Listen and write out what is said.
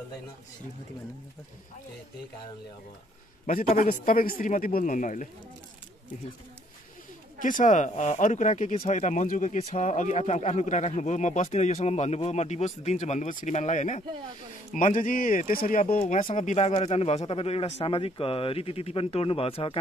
श्रीमती भन्नु। त्यही कारणले अब भनेपछि तपाईँको श्रीमती बोल्नुहुन्न अहिले? के छ अरू कुरा के के छ यता मन्जुको के छ? अघि आफ्नो आफ्नो कुरा राख्नुभयो, म बस्दिनँ योसँग भन्नुभयो, म डिभोर्स दिन्छु भन्नुभयो श्रीमानलाई होइन? मन्जुजी त्यसरी अब उहाँसँग विवाह गरेर जानुभएको छ, तपाईँको एउटा सामाजिक रीतिथिति पनि तोड्नु भएको छ।